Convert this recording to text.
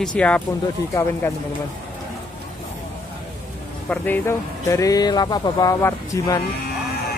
Siap untuk dikawinkan teman-teman. Seperti itu dari lapak Bapak Warjiman.